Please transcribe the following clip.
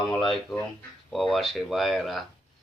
আলাইকুম প্রবাসী ভাইয়েরা।